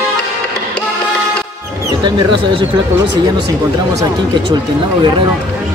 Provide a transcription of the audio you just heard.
¿Qué tal, mi raza? Yo soy Flaco Los y ya nos encontramos aquí en Quechultenango, Guerrero.